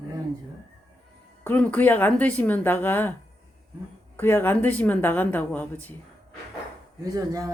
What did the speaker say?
왜 안 줘? 그럼 그 약 안 드시면 나가. 그 약 안 드시면 나간다고 아버지. 유전장.